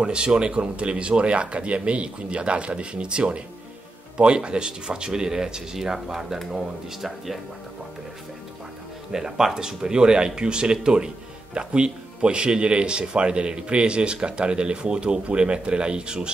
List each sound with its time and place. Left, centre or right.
0.0 s speech: right; by 7.3 s centre
9.1 s speech: centre